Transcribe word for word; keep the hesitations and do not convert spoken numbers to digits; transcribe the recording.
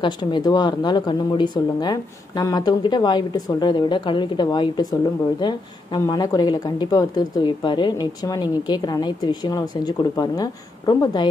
கஷ்டம் எதுவாக இருந்தாலும் கண்ணு மூடி சொல்லுங்கள். நம்ம மற்றவங்ககிட்ட வாய் விட்டு சொல்கிறத விட கடவுள்கிட்ட வாய் விட்டு சொல்லும் பொழுது நம்ம மனக்குறைகளை கண்டிப்பாக அவர் தீர்த்து வைப்பார். நிச்சயமாக நீங்கள் கேட்குற அனைத்து விஷயங்களும் அவர் செஞ்சு கொடுப்பாருங்க. ரொம்ப தைரியம்.